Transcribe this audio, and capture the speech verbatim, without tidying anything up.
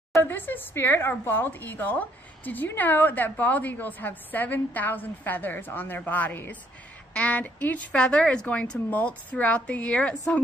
So this is Spirit, our bald eagle. Did you know that bald eagles have seven thousand feathers on their bodies? And each feather is going to molt throughout the year at some